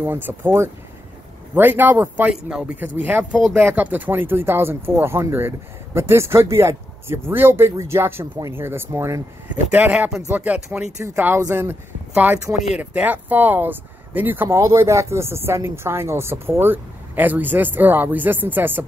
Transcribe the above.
Support. Right now we're fighting though, because we have pulled back up to 23,400, but this could be a real big rejection point here this morning. If that happens, look at 22,528. If that falls, then you come all the way back to this ascending triangle support as resistance as support.